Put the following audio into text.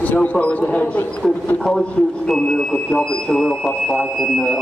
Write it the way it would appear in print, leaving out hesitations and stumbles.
GoPro is ahead. The college students done a real good job. It's a real fast bike, and.